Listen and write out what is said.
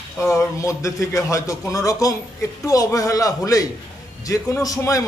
মধ্যে থেকে হয়তো কোনো রকম একটু অবহেলা হলেই যে কোনো সময়।